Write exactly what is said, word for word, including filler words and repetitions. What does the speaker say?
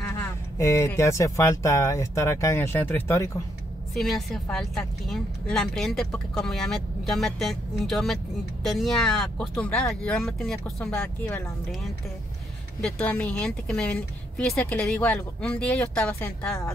Ajá. Eh, ¿Te hace falta estar acá en el centro histórico? Sí me hace falta aquí el ambiente, porque como ya me, yo me, ten, yo me tenía acostumbrada, yo me tenía acostumbrada aquí al ambiente de toda mi gente que me ven. Fíjese que le digo algo, un día yo estaba sentada.